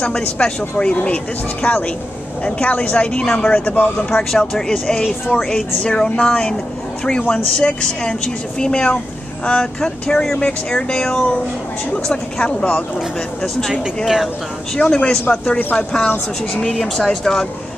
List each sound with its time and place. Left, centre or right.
0.0 s speech: centre
4.1 s speech: centre
14.0 s speech: centre
14.8 s speech: centre
16.7 s speech: centre